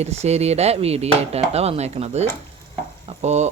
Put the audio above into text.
എരിശ്ശേരിയുടെ video ആയിട്ടാട്ടോ വന്നേക്കണത്. അപ്പോൾ